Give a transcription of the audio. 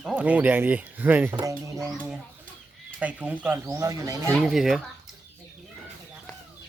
โอ้ แดงดี แดงดีแดงดี ใส่ถุงก่อนถุงเราอยู่ไหนเนี่ย ถุงนี่พี่เถอะ